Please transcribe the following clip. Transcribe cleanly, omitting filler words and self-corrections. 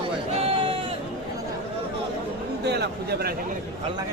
খুঁজে বেড়াচ্ছে, ভালো লাগে।